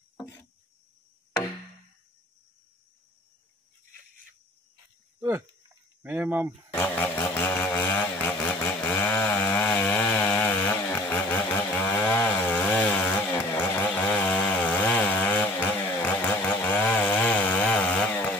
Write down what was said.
Memang.